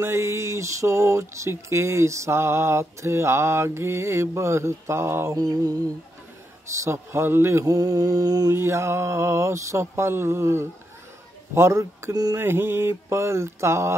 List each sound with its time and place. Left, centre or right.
0.0 s speech: right
5.3 s mantra: right
6.7 s speech: right
7.6 s mantra: right
8.5 s speech: right